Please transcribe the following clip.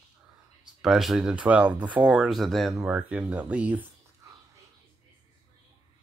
Especially the 12, the 4s, and then working at least.